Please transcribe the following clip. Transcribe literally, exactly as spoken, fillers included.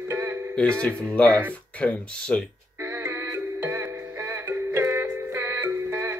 E S T for life, K M C.